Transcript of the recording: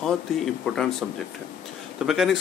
बहुत ही important subject है। तो मैकेनिक्स।